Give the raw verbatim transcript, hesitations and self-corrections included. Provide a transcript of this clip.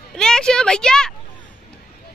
प्रियांशु भैया।